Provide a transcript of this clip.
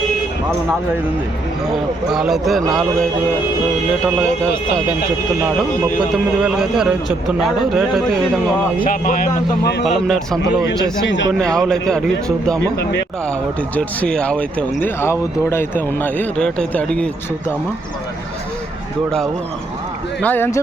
పాలు 4-5 ఉంది. పాలైతే 4-5 లీటర్లు అయితే వస్తుందని చెప్తున్నాడు. 39,000 అయితే రేట్ చెప్తున్నాడు. రేట్ అయితే ఈ విధంగా ఉన్నాయి. పలమనేరు సంతలో వచ్చేసి ఇంకొన్ని ఆవులు అయితే అడిగి చూద్దాము. ఇక్కడ ఒకటి జెర్సీ ఆవు అయితే ఉంది. ఆవు దూడ అయితే ఉన్నాయి. రేట్ అయితే అడిగి చూద్దాము. దూడ ఆవు నా ఏం.